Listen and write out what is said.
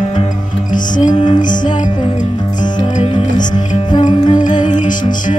'Cause sin separates us from relationship.